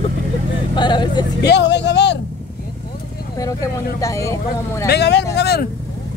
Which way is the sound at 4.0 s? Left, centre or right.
Centre.